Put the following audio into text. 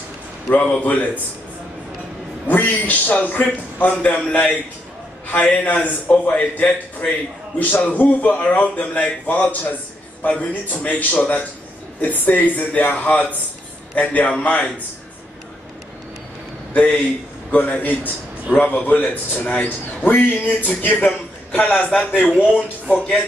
Rubber bullets. We shall creep on them like hyenas over a dead prey. We shall hover around them like vultures, but we need to make sure that it stays in their hearts and their minds. They gonna eat rubber bullets tonight. We need to give them colors that they won't forget.